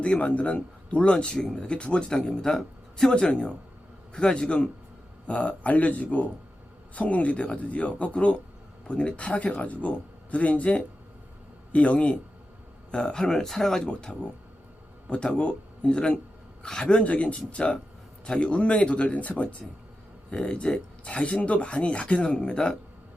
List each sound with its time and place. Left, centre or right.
0.0 s a man's voice: left; by 3.2 s centre
4.1 s a man's voice: centre
12.9 s a man's voice: centre